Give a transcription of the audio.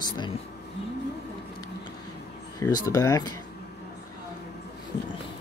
Thing. Here's the back.